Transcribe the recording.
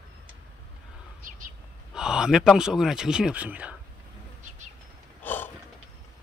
아, 몇 방 쏘기나 정신이 없습니다.